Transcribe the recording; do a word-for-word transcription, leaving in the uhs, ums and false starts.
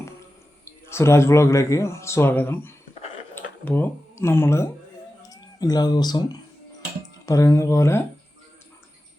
സുരാജ് ബ്ലോഗിലേക്ക് സ്വാഗതം. അപ്പോൾ നമ്മൾ എല്ലാ ദിവസവും പറയുന്ന പോലെ.